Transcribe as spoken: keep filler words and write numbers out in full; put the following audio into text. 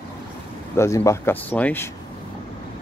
Das embarcações.